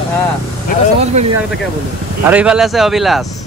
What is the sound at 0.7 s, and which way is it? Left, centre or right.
Speech, left.